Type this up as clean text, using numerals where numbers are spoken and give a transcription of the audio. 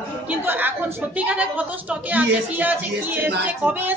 কিন্তু এখন সত্যিকারের কত স্টকে আছে, কি আছে, কি এসছে, কবে।